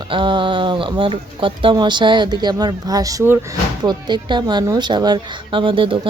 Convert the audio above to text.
আমার কর্তা মশাই, ওদিকে আমার ভাসুর, প্রত্যেকটা মানুষ। আবার আমাদের দোকান।